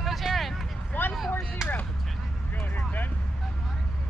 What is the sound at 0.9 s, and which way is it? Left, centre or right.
Vehicle, left.